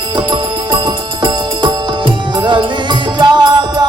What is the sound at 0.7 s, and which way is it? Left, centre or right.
Music, right.